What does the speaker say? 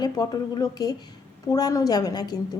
পটলগুলোকে পোড়ানো যাবে না কিন্তু।